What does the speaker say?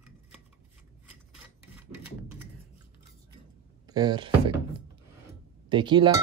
Perfecto. Tequila.